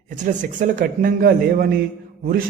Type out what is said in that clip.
ఇచ్చట శిక్షలు కఠినంగా లేవని, ఉరి.